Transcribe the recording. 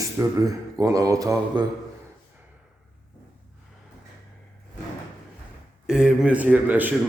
Lüstrlü qonaq otağıdır. Evimiz yerləşir.